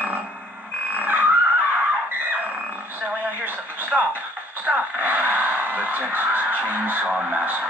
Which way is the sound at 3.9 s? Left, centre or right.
Centre.